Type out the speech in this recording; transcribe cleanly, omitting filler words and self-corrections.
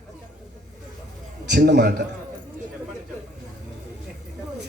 చిన్న మాట.